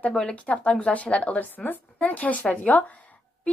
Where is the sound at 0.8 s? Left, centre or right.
Left.